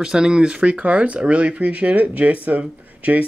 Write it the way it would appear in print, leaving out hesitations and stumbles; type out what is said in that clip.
For sending these free cards. I really appreciate it. J.